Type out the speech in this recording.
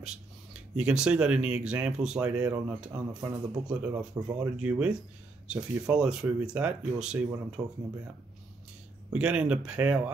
You can see that in the examples laid out on the front of the booklet that I've provided you with. So if you follow through with that, you'll see what I'm talking about. We go down to power.